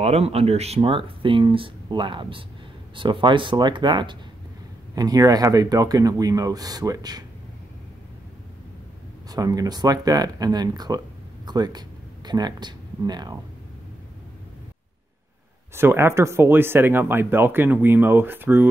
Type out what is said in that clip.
Bottom under SmartThings Labs. So if I select that, and here I have a Belkin Wemo switch. So I'm going to select that and then click Connect Now. So after fully setting up my Belkin Wemo through